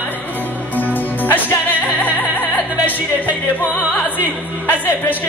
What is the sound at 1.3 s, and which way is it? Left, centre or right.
Music, left.